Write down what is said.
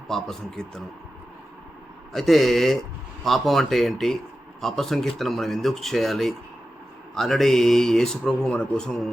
పాప సంకీర్తనం. అయితే పాపం అంటే ఏంటి? పాప సంకీర్తనం మనం ఎందుకు చేయాలి? ఆల్రెడీ యేసుప్రభు మన కోసం